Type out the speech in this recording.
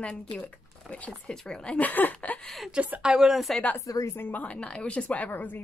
Then Giwook, which is his real name. Just, I wouldn't say that's the reasoning behind that. It was just whatever it was.